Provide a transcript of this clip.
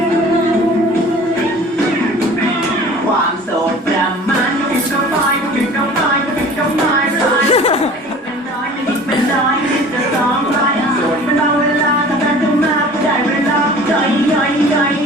ความโสดประมาณก็ปิดก็ไปก็ปิดก็ไปก็ปิดก็ไปไปเป็นร้อยไม่นิดเป็นร้อยนิดจะ200โสดเป็นบางเวลาถ้าแฟนเธอมาก็ได้เวลาย่อยย่อยย่อย